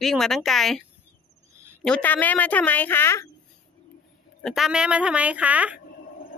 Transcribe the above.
วิ่งมาตั้งไกล หนูตามแม่มาทำไมคะ หนูตามแม่มาทำไมคะ?